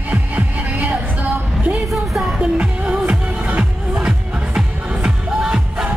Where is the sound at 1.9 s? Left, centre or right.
Centre.